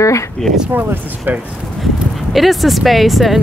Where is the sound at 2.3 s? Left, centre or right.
Centre.